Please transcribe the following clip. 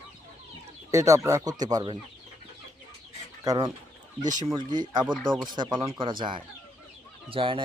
এটা আপনারা করতে পারবেন, কারণ দেশি মুরগি আবদ্ধ অবস্থায় পালন করা যায় না।